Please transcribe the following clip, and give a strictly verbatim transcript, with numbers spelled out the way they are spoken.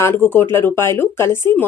నాలుగు కోట్ల రూపాయలు కలిసి.